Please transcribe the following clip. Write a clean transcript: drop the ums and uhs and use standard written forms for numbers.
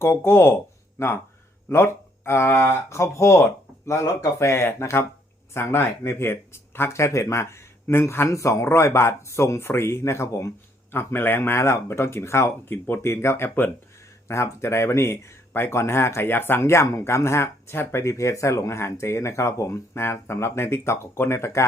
โกโก้เนาะ รส ข้าวโพดและรสกาแฟนะครับ สั่งได้ในเพจ ทักแชทเพจมา 1,200 บาท ส่งฟรีนะครับผม อ่ะ แม่แลงมาแล้ว บ่ต้องกิ๋นข้าว กิ๋นโปรตีนกับแอปเปิ้ลนะครับ จะใดวันนี้ไปก่อนนะฮะ ใผอยากสั่งย่ำของกำนะฮะ แชทไปตี้เพจไส้หลงอาหารเจนะครับผมนะ สำหรับในติ๊กต็อกก็กดในตะกร้า